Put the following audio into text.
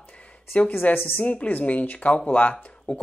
Se eu quisesse simplesmente calcular o